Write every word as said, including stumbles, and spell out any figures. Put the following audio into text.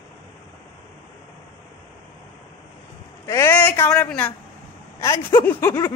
এই কামড়াবি না, একদম।